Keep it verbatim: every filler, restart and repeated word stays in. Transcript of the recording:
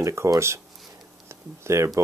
And of course, they're both.